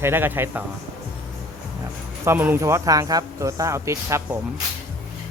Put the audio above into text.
ช้ได้ก็ใช้ต่อ ครับซ่อมบำรุงเฉพาะทางครับโตโยต้าอัลติสครับผม